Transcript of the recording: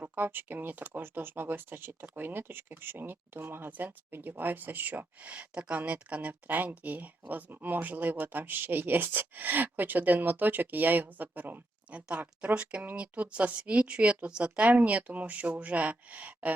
Рукавчики мені також должно вистачити такої ниточки, якщо ні, піду в магазин. Сподіваюся, що така нитка не в тренді, можливо, там ще є хоч один моточок, і я його заберу. Так, трошки мені тут засвічує, тут затемнює, тому що вже